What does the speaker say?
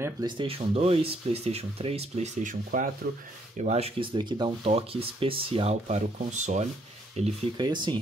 Né? PlayStation 2, PlayStation 3, PlayStation 4. Eu acho que isso daqui dá um toque especial para o console. Ele fica aí assim,